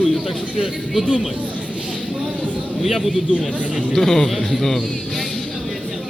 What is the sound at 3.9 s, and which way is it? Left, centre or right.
Speech, centre.